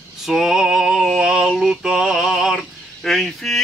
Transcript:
Só a lutar em.